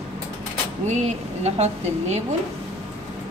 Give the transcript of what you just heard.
ونحط ال label.